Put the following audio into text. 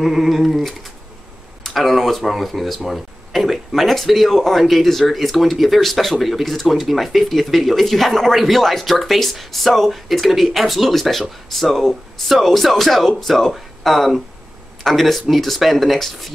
I don't know what's wrong with me this morning. Anyway, my next video on gay dessert is going to be a very special video because it's going to be my 50th video. If you haven't already realized, jerkface, so it's going to be absolutely special. So, I'm going to need to spend the next few